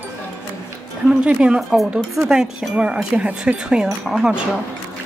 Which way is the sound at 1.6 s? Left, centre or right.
Centre.